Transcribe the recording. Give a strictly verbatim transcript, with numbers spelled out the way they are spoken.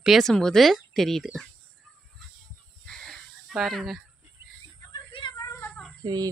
பேசும்போது தெரியுது. பாருங்க. இது.